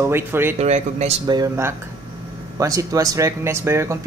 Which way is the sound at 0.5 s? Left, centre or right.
Right.